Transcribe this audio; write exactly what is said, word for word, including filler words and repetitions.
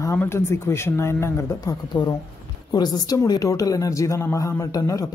ஹாமில்டன்ஸ் equation என்னங்கிறத பார்க்க போகிறோம். ஒரு சிஸ்டமுடைய டோட்டல் எனர்ஜி தான் நம்ம ஹாமில்டன்.